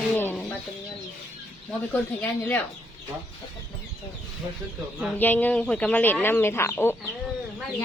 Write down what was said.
แม่น บัตรเติมเงิน หมอเป็นคนขยันอยู่แล้ว ยายเงิงเพิ่นก็มาเล่นนำแม่เฒ่า เออมา